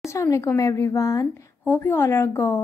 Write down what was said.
Assalamu alaikum everyone. Hope you all are good.